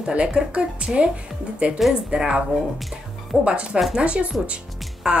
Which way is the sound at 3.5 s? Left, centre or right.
Right.